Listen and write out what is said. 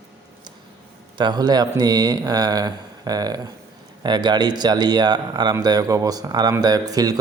তাহলে আপনি গাড়ি চালিয়ে আরামদায়ক ফিল।